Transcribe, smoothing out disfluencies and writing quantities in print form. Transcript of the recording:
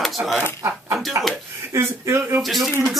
Sign and do it. It'll be